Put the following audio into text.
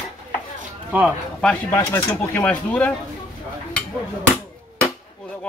Ó, a parte de baixo vai ser um pouquinho mais dura.